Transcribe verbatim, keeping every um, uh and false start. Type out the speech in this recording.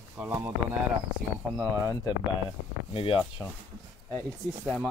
Con la moto nera si confondono veramente bene, mi piacciono. E il sistema.